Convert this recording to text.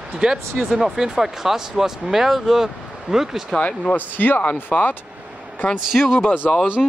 Die Gaps hier sind auf jeden Fall krass. Du hast mehrere Möglichkeiten. Du hast hier Anfahrt, kannst hier rüber sausen.